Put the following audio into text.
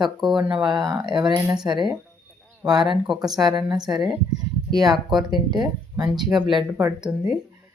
తక్కువ ఉన్న ఎవరైనా సరే వారానికి ఒక్కసారైనా సరే ఈ ఆకుకూర తింటే మంచిగా బ్లడ్ పడుతుంది.